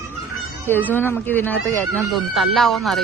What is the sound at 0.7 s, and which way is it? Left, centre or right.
Speech, centre.